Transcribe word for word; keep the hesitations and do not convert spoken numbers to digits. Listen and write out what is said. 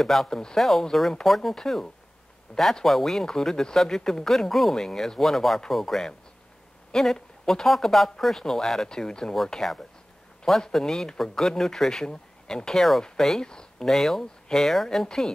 About themselves are important too. That's why we included the subject of good grooming as one of our programs. In it, we'll talk about personal attitudes and work habits, plus the need for good nutrition and care of face, nails, hair, and teeth.